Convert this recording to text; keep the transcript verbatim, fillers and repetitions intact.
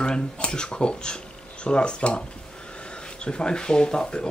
And just cut. So that's that. So if I fold that bit up.